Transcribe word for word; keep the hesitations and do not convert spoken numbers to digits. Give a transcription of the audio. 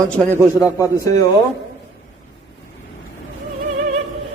천천히 도시락 받으세요.